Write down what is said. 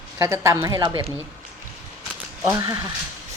เขาจะตำมาให้เราแบบนี้ ว้า